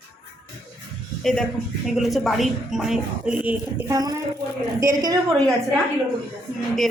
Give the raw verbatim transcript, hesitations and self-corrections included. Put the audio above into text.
এই দেখো, এগুলো হচ্ছে বাড়ির, মানে এখানে মনে হয় দেড় কেজির পরেই আছে না? দেড়।